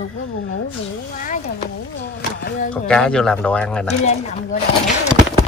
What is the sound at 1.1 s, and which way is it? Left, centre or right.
Speech, left.